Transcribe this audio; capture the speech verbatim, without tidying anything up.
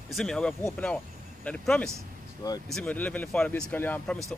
You see me? And we have hope now. Now the promise. Right. You see me? The Heavenly Father basically um, promised to